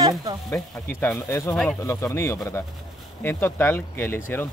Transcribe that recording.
Esto. ¿Ves? Aquí están, esos son los tornillos, ¿verdad? En total que le hicieron.